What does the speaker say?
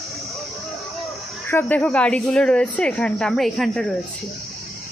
সব দেখো গাড়িগুলো রয়েছে এখানটা, আমরা এখানটা রয়েছি।